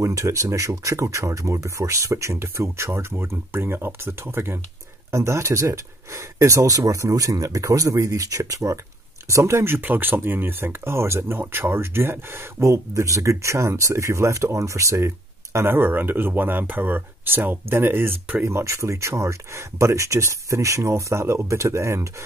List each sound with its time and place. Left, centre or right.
0.0 s speech: right
9.8 s speech: right